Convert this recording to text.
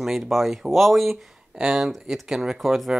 Made by Huawei, and it can record very